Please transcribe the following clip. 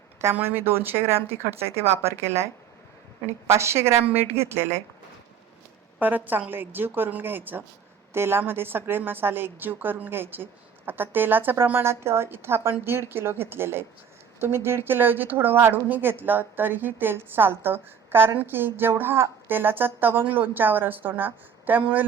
त्यामुळे मी 200 ग्रॅम तिखटचा इथे वापर केला आहे आणि 500 ग्रॅम मीठ घेतलेलं आहे. परत चांगलं एकजीव करून घ्यायचं. तेलामध्ये सगळे मसाले एकजीव करून घ्यायचे. आता तेलाचं प्रमाणात इथं आपण 1.5 किलो घेतलेलं आहे. तुम्ही 1.5 किलोऐवजी थोडं वाढवूनही घेतलं तरीही तेल चालतं, कारण की जेवढा तेलाचा तवंग लोणच्यावर असतो ना, त्यामुळे.